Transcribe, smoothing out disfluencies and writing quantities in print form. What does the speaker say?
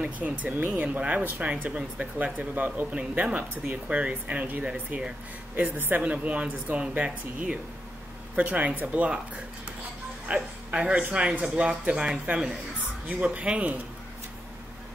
It came to me and what I was trying to bring to the collective about opening them up to the Aquarius energy that is here is the Seven of Wands is going back to you for trying to block. I heard trying to block divine feminines. You were paying.